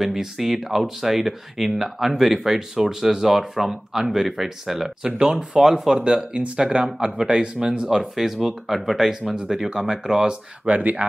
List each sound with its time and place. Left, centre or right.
0.0 s speech: centre
5.0 s speech: centre
6.3 s speech: right
10.7 s speech: right